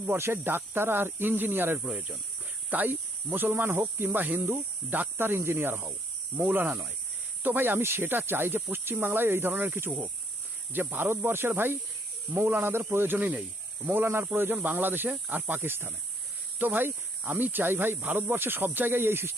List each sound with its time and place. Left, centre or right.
0.2 s speech: right
1.8 s speech: right
2.6 s speech: right
5.1 s speech: right
14.0 s speech: right
14.3 s speech: right